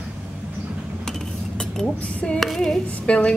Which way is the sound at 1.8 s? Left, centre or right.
Left.